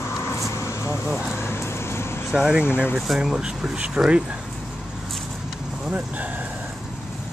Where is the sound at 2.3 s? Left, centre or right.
Centre.